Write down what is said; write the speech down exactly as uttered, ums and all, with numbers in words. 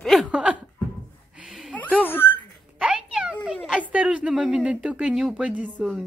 То вот... Осторожно, мамина, только не упади, солнышко.